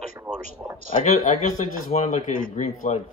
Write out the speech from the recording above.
Motorsports. I guess they just wanted like a green flag.